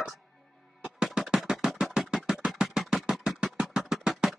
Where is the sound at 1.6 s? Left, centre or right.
Centre.